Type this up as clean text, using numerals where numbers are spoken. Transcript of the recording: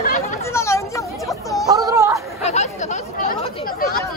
은진아, 나 은진아 못 찍었어. 바로 들어와. 아, 다시 찍자, 다시 찍자, 다시.